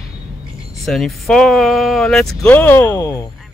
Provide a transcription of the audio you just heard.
74, let's go.